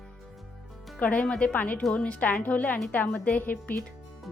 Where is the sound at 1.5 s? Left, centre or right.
Left.